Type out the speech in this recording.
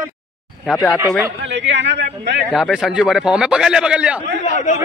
यहाँ पे हाथों में, यहाँ पे संजू बड़े फॉर्म में, पकड़ लिया पकड़ लिया।